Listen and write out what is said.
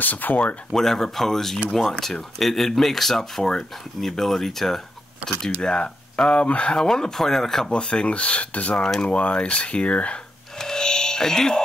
Support whatever pose you want to. It makes up for it, the ability to do that. I wanted to point out a couple of things design-wise here. I do.